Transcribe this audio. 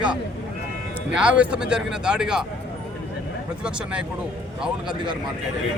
న్యాయ వ్యవస్థ మీద జరిగిన దాడిగా ప్రతిపక్ష నాయకుడు రాహుల్ గాంధీ గారు మాట్లాడారు.